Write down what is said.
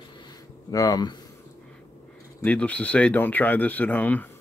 Needless to say, don't try this at home.